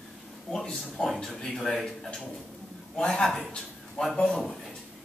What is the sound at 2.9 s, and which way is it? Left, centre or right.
A man's voice, centre.